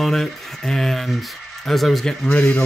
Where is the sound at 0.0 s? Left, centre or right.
Centre.